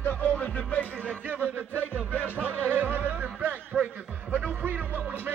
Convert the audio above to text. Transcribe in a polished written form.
The owners and makers and givers and takers, vampire headhunters and backbreakers. A new breed of what was made.